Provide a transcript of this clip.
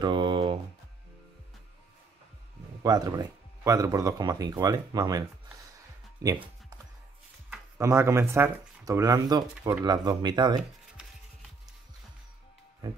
4 por ahí. 4 por 2,5, ¿vale? Más o menos. Bien. Vamos a comenzar doblando por las dos mitades.